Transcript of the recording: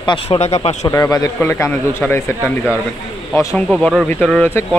500 টাকা, 500 টাকা বাজেট করলে কানে দুল ছাড়া এই সেটটা নিতে পারবেন। অসংখ্য বড়োর ভিতরে রয়েছে।